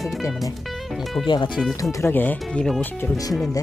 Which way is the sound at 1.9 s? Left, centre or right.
Left.